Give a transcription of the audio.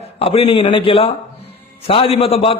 அப்படின்னு நீங்க நினைக்கலாம். சாதி மதம் பார்க்க.